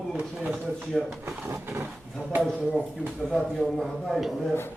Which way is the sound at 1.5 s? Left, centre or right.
Right.